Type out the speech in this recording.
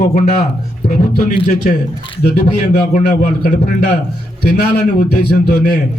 కాకుండా ప్రభుత్వం నుంచి వచ్చే దొడ్డు బియ్యం కాకుండా వాళ్ళు కడుపు నిండా తినాలనే ఉద్దేశంతోనే.